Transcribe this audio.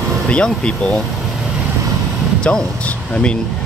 The young people don't. I mean,